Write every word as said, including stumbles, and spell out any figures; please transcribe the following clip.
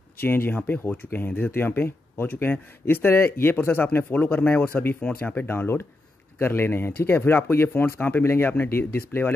Change यहाँ पे हो चुके हैं, देख सकते हो यहाँ पे हो चुके हैं। इस तरह ये प्रोसेस आपने फॉलो करना है और सभी फ़ॉन्ट्स यहाँ पे डाउनलोड कर लेने हैं, ठीक है। फिर आपको ये फ़ॉन्ट्स कहाँ पे मिलेंगे, आपने डिस्प्ले वाले।